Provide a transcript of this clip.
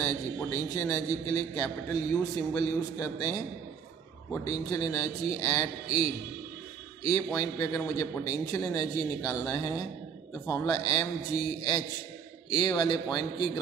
Energy, potential energy के लिए capital U symbol use करते हैं। Potential energy at A, A point पे अगर मुझे पोटेंशियल एनर्जी निकालना है तो formula mgh, ए वाले पॉइंट की।